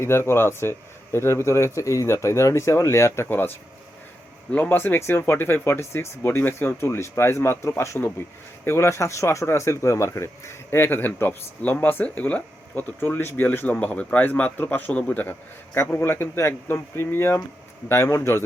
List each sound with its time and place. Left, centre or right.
0.0 s speech: left
4.5 s speech: left
15.7 s speech: left